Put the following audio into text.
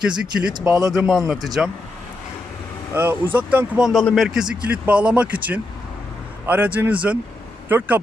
Merkezi kilit bağladığımı anlatacağım. Uzaktan kumandalı merkezi kilit bağlamak için aracınızın dört kapı